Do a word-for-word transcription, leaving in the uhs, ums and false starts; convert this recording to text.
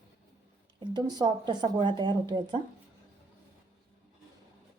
एकदम सॉफ्ट असा गोळा तयार होतो याचा.